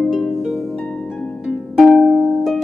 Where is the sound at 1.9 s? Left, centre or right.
Centre.